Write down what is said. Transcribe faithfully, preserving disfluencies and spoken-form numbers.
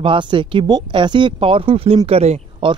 प्रभास से कि वो ऐसी एक पावरफुल फिल्म करें और।